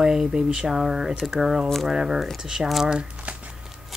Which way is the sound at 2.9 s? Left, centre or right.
Right.